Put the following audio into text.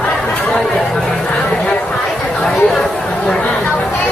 ได้จัดทำอาหารนะครับไว้จำนวนมากนะครับ